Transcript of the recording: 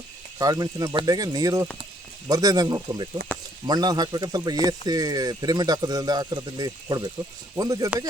ಕಾಳುಮೆಣಸಿನ ಬಡ್ಡೆಗೆ ನೀರು ಬರದೇ ಇದ್ದಂಗೆ ನೋಡ್ಕೊಬೇಕು. ಮಣ್ಣನ್ನು ಹಾಕ್ಬೇಕಾದ್ರೆ ಸ್ವಲ್ಪ ಏರಿಸಿ ಪಿರಮಿಡ್ ಆಕಾರದಲ್ಲಿ ಕೊಡಬೇಕು. ಒಂದು ಜೊತೆಗೆ.